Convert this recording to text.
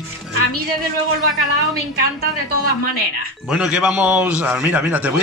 A mí desde luego el bacalao me encanta de todas maneras. Bueno, ¿qué vamos? A mira, mira, te voy